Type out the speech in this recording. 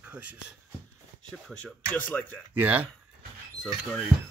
Pushes. Should push up just like that. Yeah. So it's going to